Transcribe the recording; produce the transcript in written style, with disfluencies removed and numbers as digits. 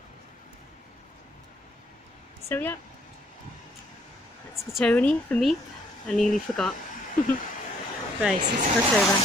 So yeah, that's for Tony, for me. I nearly forgot. Right, let's cross over.